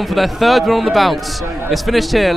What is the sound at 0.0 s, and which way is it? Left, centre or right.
Speech, centre.